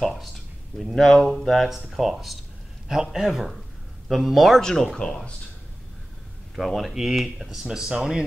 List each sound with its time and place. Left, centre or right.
0.0 s speech: centre
4.6 s speech: centre
6.9 s speech: centre